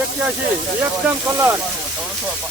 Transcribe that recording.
81, એકદમ કલર.